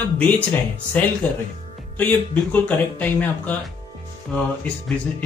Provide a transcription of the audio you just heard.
आप बेच रहे हैं, सेल कर रहे हैं, तो ये बिल्कुल करेक्ट टाइम है आपका इस बिजनेस।